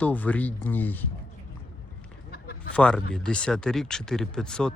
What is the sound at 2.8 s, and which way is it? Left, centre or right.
Speech, centre.